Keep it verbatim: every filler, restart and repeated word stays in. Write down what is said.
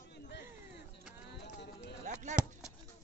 Left left.